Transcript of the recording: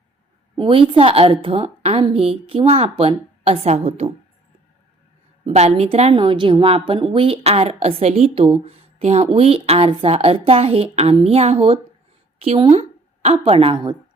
वीचा अर्थ आम्ही किंवा आपण असा होतो. बालमित्रांनो, जेव्हा आपण we R असं लिहितो, तेव्हा वी आरचा अर्थ आहे आम्ही आहोत किंवा आपण आहोत.